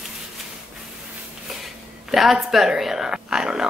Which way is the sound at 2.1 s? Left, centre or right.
Centre.